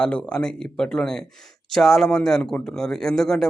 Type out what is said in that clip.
అని ఇప్పట్లోనే చాలామంది అనుకుంటున్నారు. ఎందుకంటే.